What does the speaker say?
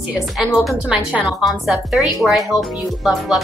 And welcome to my channel, Concept 30, where I help you level up.